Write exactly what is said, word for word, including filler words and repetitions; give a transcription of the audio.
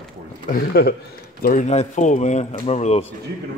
thirty-ninth pull, man. I remember those.